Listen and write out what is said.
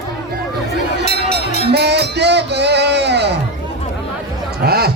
หมดยก